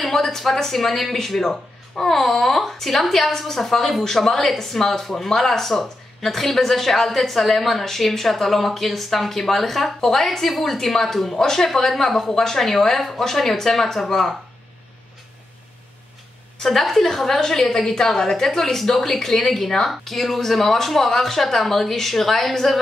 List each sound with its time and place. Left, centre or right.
0.0 s speech: centre
16.5 s speech: centre